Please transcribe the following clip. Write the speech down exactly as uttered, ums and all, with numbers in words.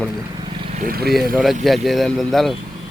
முடியும். இப்படி தொடர்ச்சியாக செய்திருந்தால்.